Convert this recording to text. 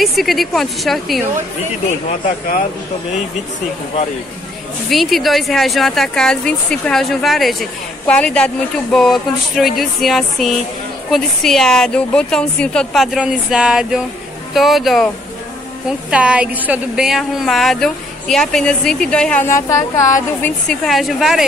Isso fica de quanto, shortinho? 22 no atacado, também 25 no varejo. R$ 22 no atacado, R$ 25 no varejo. Qualidade muito boa, com destruídozinho assim, com desfiado, botãozinho todo padronizado, todo, ó, com tags, todo bem arrumado. E apenas R$ 22 no atacado, R$ 25 no varejo.